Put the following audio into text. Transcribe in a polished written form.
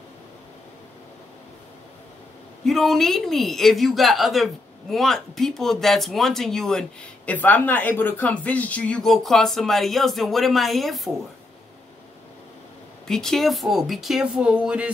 You don't need me. If you got other people that's wanting you, and if I'm not able to come visit you, you go call somebody else, then what am I here for? Be careful. Be careful who it is.